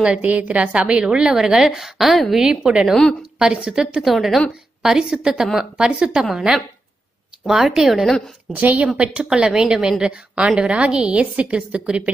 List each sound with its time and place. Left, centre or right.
0.0 s a woman's voice: right
1.0 s a woman's voice: centre
2.4 s a woman's voice: centre
8.5 s a woman's voice: right